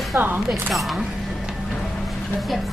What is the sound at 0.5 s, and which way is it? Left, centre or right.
Speech, centre.